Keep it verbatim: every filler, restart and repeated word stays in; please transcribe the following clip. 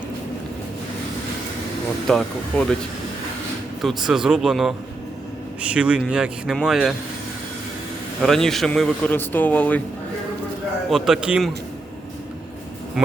От так виходить. Тут все зроблено, щілин ніяких немає. Раніше ми використовували отаким.